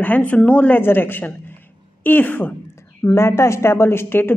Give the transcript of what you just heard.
Hence no laser action. If metastable state.